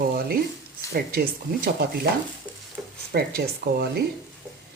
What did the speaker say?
Spread చేసుకుని చపాతీలా spread చేసుకోవాలి.